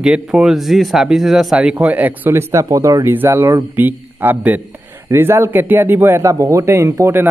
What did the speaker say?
Grade 4 যি 26,441টা পদৰ ৰিজাল্টৰ big update. Result কেতিয়া দিব, এটা বহুতে ইম্পৰ্টেণ্ট।